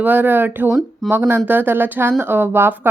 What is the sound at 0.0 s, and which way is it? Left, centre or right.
Speech, right.